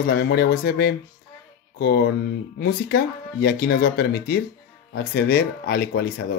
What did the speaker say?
La memoria USB con música y aquí nos va a permitir acceder al ecualizador.